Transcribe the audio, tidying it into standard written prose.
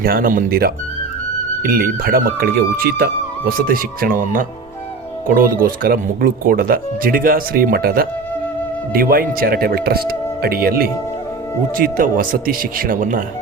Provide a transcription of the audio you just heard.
ಜ್ಞಾನ ಮಂದಿರ. ಇಲ್ಲಿ ಬಡ ಮಕ್ಕಳಿಗೆ ಉಚಿತ ವಸತಿ ಶಿಕ್ಷಣವನ್ನು ಕೊಡೋದಕ್ಕೋಸ್ಕರ ಮುಗಳಖೋಡದ ಜಿಡಗಾ ಶ್ರೀಮಠದ divine charitable trust ಅಡಿಯಲ್ಲಿ ಉಚಿತ ವಸತಿ ಶಿಕ್ಷಣವನ್ನು.